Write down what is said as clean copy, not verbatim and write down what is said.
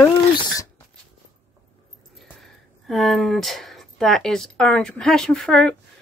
And that is orange and passion fruit.